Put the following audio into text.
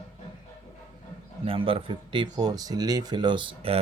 Number 54 Silly Fellows.